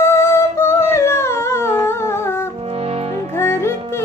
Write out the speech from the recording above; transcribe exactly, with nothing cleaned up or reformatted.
बोला, घर।